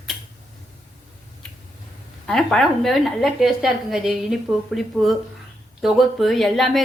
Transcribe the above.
ஆனால் பழம் உண்மையாகவே நல்லா டேஸ்ட்டாக இருக்குங்க. இது இனிப்பு, புளிப்பு, தொகுப்பு எல்லாமே.